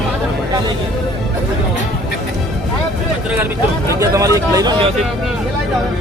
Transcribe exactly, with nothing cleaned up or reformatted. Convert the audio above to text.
પત્રકાર મિત્રો, જગ્યા તમારી એક લઈ લો વ્યવસ્થિત.